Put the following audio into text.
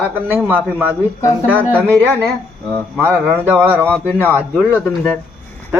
નહીં માફી માંગવી. તમે રહ્યા ને મારા રણુજા વાળા રમાપીર ને હાથ જોડી લો તમે તાર.